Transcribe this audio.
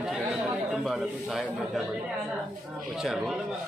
200 కుటుంబాలకు సహాయం చేద్దామని వచ్చాము.